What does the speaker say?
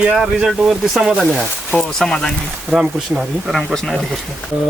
या रिझल्टवरती समाधानी आहात? हो, समाधानी. रामकृष्ण हरी. रामकृष्ण हरी.